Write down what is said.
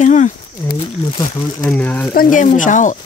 Con dê một sáu.